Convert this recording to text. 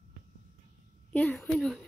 Yeah, I know.